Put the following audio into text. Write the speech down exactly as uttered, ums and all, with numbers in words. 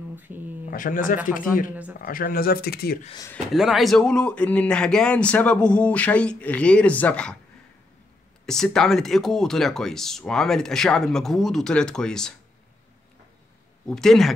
في عشان نزفت كتير. نزفت. عشان نزفت كتير. اللي أنا عايز أقوله ان النهجان سببه شيء غير الذبحة. الست عملت ايكو وطلع كويس، وعملت اشعه بالمجهود وطلعت كويسة، وبتنهج.